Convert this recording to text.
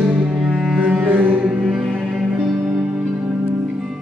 Her name.